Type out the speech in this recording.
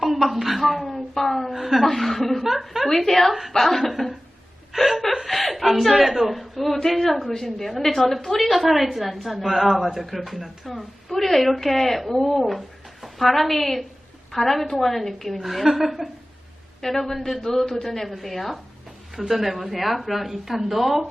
팡팡팡. 빵빵 빵. 보이세요? 빵. 안 그래도. 오, tension good인데요. 근데 저는 뿌리가 살아있진 않잖아요. 아, 맞아. 그렇긴 하죠. 뿌리가 이렇게, 오, 바람이 통하는 느낌인데요. 여러분들도 도전해보세요. 도전해보세요. 그럼 2탄도.